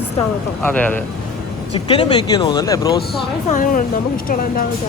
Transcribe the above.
ഇഷ്ടമാണ് കേട്ടോ. അതെ, ചിക്കനും ബേക്ക് ചെയ്യുന്നു തോന്നുന്നല്ലേ ബ്രോസ്? കുറേ സാധനങ്ങളുണ്ട്, നമുക്ക് ഇഷ്ടമുള്ള എന്താണെന്ന് വെച്ചാൽ.